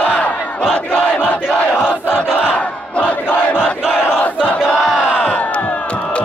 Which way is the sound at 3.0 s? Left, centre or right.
Left.